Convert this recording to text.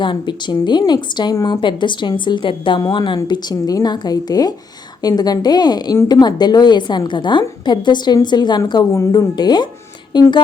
అనిపించింది. Next time పెద్ద stencil తెద్దాము అని అనిపించింది నాకైతే. ఎందుకంటే ఇంటి మధ్యలో వేసాను కదా, పెద్ద స్టెన్సిల్ కనుక ఉండుంటే ఇంకా.